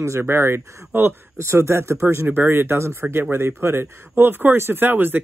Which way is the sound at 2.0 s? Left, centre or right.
Right.